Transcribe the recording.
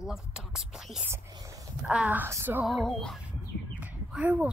Love Dog's place. So where will